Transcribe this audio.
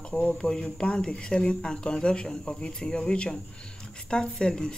Alcohol but you ban the selling and consumption of it in your region. Start selling.